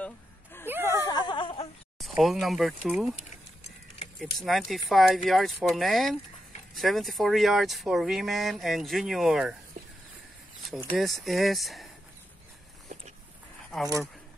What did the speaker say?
Yeah. Hole number 2. It's 95 yards for men, 74 yards for women and junior. So this is our